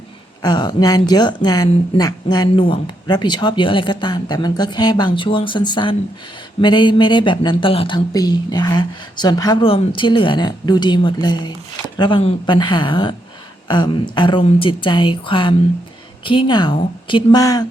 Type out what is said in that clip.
งานเยอะงานหนักงานหน่วง รับผิดชอบเยอะอะไรก็ตาม แต่มันก็แค่บางช่วงสั้นๆ ไม่ได้แบบนั้นตลอดทั้งปีนะคะ ส่วนภาพรวมที่เหลือเนี่ยดูดีหมดเลย ระวังปัญหา อารมณ์จิตใจความ ขี้เหงา คิดมาก